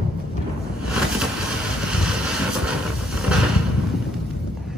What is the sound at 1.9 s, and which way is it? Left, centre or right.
Vehicle, centre.